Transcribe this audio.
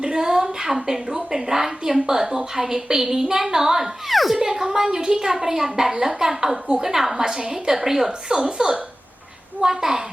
เริ่มทำเป็นรูปเป็นร่างเตรียมเปิดตัวภายในปีนี้แน่นอน จุดเด่นของมันอยู่ที่การประหยัดแบตและการเอา Google Now มาใช้ให้เกิดประโยชน์สูงสุด ว่าแต่